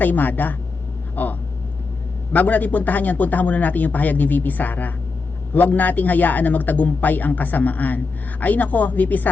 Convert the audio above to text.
Ensaymada. Oh. Bago natin puntahan yan, puntahan muna natin yung pahayag ni VP Sara. Huwag nating hayaan na magtagumpay ang kasamaan. Ay nako, VP Sara.